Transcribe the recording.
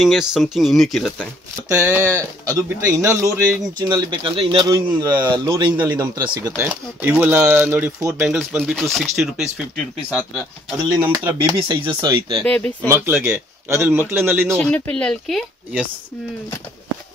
Something unique ಇರುತ್ತೆ. ಮತ್ತೆ ಅದು ಬಿಟ್ಟರೆ ಇನ್ನ ಲೋ ರೇಂಜ್ ನಲ್ಲಿ ಬೇಕಂದ್ರೆ ಇನ್ನ ಲೋ ರೇಂಜ್ ನಲ್ಲಿ ನಮ್ಮ ಹತ್ರ ಸಿಗುತ್ತೆ. ಇವೆಲ್ಲ ನೋಡಿ, ಫೋರ್ ಬ್ಯಾಂಗಲ್ಸ್ ಬಂದ್ಬಿಟ್ಟು 60 ರುಪೀಸ್, 50 ರುಪೀಸ್ ಆ ಥರ. ಅದರಲ್ಲಿ ನಮ್ಮ ಹತ್ರ ಬೇಬಿ ಸೈಜಸ್ ಐತೆ. Baby size. ಮಕ್ಳಿಗೆ. ಅದ್ರಲ್ಲಿ ಮಕ್ಳಿನಲ್ಲಿ చిన్న పిల్లలకి. ಎಸ್.